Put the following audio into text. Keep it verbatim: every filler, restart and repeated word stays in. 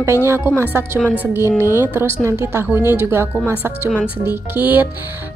Tempenya aku masak cuman segini, terus nanti tahunya juga aku masak cuman sedikit.